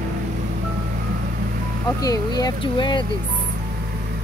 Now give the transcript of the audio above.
Okay, we have to wear this.